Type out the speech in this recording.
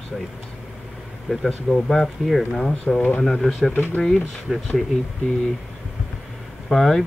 Sites. Let us go back here now. So another set of grades, let's say 85.